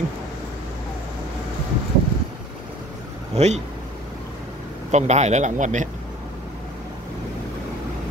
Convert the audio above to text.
เฮ้ย ต้องได้แล้วล่ะงวดนี้